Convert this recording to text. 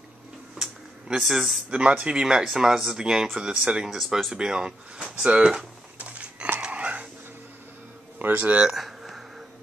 This is my TV maximizes the game for the settings it's supposed to be on. So, where's it at?